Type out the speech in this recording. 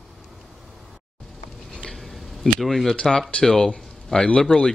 In doing the top till, I liberally